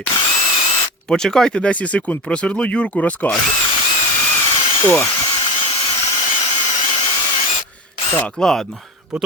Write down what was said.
Почекайте 10 секунд, просвердлу дюрку, розкажу. О. Так, ладно.